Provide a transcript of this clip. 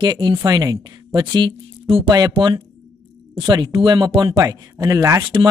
કે ઇન્ફાઇનાઇટ, પછી two pi upon, sorry, two m upon pi અને લાસ્ટમાં.